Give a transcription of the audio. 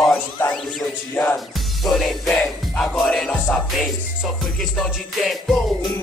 Pode tá nos odiando, tô nem vendo, agora é nossa vez. Só foi questão de tempo. Um.